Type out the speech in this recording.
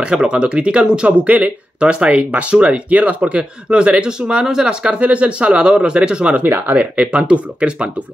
Por ejemplo, cuando critican mucho a Bukele, toda esta basura de izquierdas, porque los derechos humanos de las cárceles del Salvador, los derechos humanos. Mira, a ver, pantuflo, que eres pantuflo.